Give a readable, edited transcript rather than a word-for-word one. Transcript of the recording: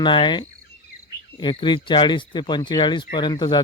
आहे. एकरी 40 ते 45पर्यंत जाते.